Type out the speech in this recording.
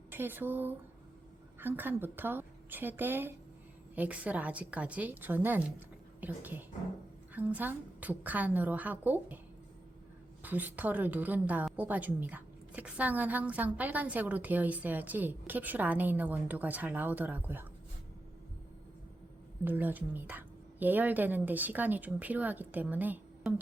최소 한 칸부터 최대 X-large까지 저는 이렇게 항상 두 칸으로 하고 부스터를 누른 다음 뽑아줍니다. 색상은 항상 빨간색으로 되어 있어야지 캡슐 안에 있는 원두가 잘 나오더라고요. 눌러줍니다. 예열되는데 시간이 좀 필요하기 때문에 좀.